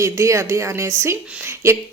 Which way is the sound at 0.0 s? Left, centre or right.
Right.